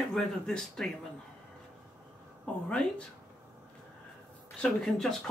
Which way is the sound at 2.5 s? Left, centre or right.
Centre.